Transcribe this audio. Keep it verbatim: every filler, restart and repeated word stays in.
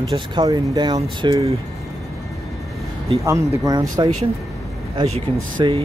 I'm just going down to the underground station. As you can see,